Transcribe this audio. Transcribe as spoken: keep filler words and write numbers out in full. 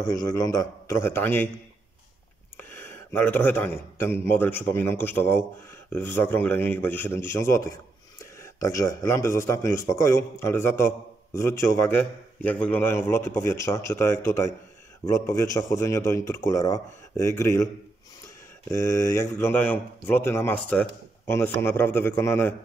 Już wygląda trochę taniej, no ale trochę taniej. Ten model, przypominam, kosztował w zaokrągleniu niech będzie siedemdziesiąt złotych. Także lampy zostawmy już w spokoju, ale za to zwróćcie uwagę, jak wyglądają wloty powietrza, czy tak jak tutaj wlot powietrza chłodzenia do intercoolera, grill, jak wyglądają wloty na masce. One są naprawdę wykonane.